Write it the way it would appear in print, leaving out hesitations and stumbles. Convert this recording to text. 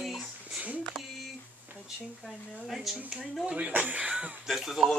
Chinky. I chink I know you. I chink I know you. This is a little.